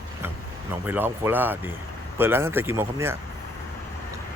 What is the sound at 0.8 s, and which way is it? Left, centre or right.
Speech, centre.